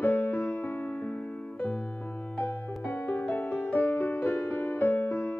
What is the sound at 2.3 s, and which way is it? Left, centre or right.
Music, left.